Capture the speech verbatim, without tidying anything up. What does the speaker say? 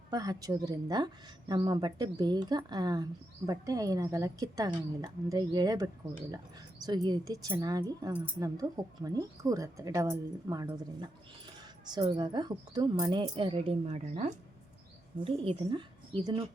ಹಚ್ಚೋದ್ರಿಂದ ನಮ್ಮ ಬಟ್ಟೆ ಬೇಗ ಬಟ್ಟೆ ಏನಾಗಲ್ಲ, ಕಿತ್ತಾಗಂಗಿಲ್ಲ, ಅಂದರೆ ಎಳೆ ಬಿಟ್ಕೊಳ್ಳೋದಿಲ್ಲ. ಸೊ ಈ ರೀತಿ ಚೆನ್ನಾಗಿ ನಮ್ಮದು ಹುಕ್ ಮನೆ ಕೂರತ್ತೆ ಡಬಲ್ ಮಾಡೋದ್ರಿಂದ. ಸೊ ಇವಾಗ ಹುಕ್ದು ಮನೆ ರೆಡಿ ಮಾಡೋಣ. ನೋಡಿ, ಇದನ್ನು ಇದನ್ನು.